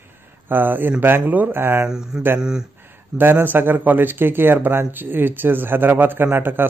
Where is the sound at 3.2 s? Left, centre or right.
Right.